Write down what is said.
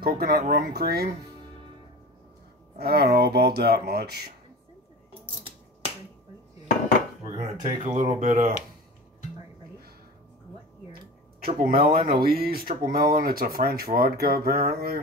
Coconut rum cream. I don't know about that much. We're going to take a little bit of triple melon, Elize triple melon. It's a French vodka apparently.